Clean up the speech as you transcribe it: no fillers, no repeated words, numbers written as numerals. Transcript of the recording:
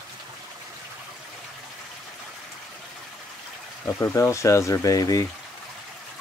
Upper Belshazzar, baby.